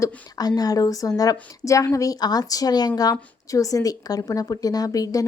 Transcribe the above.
అన్నాడు సుందరం. జాహ్నవి ఆశ్చర్యంగా చూసింది. కడుపున పుట్టిన బిడ్డను.